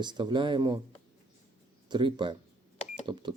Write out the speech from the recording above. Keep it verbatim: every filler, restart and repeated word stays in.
Виставляємо три P. Тобто.